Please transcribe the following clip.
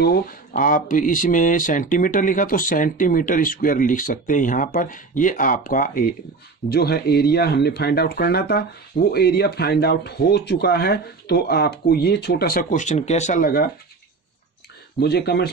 जो आप इसमें सेंटीमीटर लिखा तो सेंटीमीटर स्क्वायर लिख सकते हैं यहाँ पर। ये आपका जो है एरिया हमने फाइंड आउट करना था, वो area find out हो चुका है। तो आपको ये छोटा सा क्वेश्चन कैसा लगा मुझे कमेंट्स।